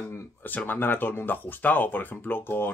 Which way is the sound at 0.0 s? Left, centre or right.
Left.